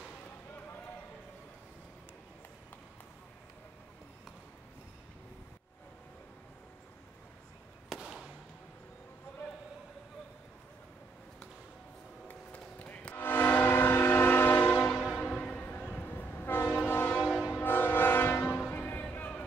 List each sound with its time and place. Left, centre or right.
8.0 s fireworks: centre
12.3 s a sound: centre
13.1 s train: left
15.1 s a sound: centre
15.7 s train: left
16.8 s train horn: left
17.3 s a sound: centre
17.6 s train horn: left
18.7 s music: left